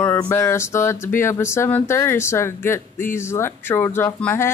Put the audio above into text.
Or better, I still have to be up at 7:30 so I can get these electrodes off my head.